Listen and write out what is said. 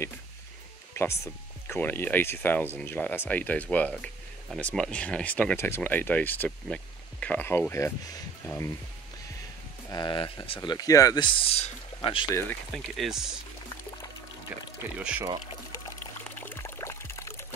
Plus the corner, 80,000, you're like, that's 8 days' work, and it's much, you know, it's not going to take someone 8 days to cut a hole here. Let's have a look. Yeah, this actually, I think it is. I'll get you a shot.